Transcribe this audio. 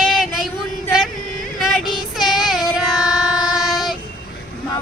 உந்தன் அடி சேராய்.